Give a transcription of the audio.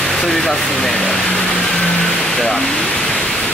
这就是它室内的，对吧？